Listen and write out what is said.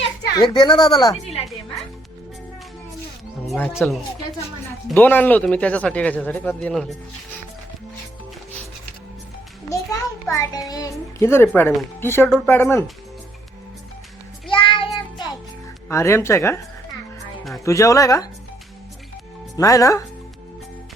एक दे ना दादाला. नाही, चल मग. दोन आणलं होतं मी त्याच्यासाठी, कशासाठी का देणं झालं. किधर आहे पॅडमॅन? टी शर्टवर पॅडमॅन आर्यमचा आहे का? हा, तू जेवलाय का? नाही ना?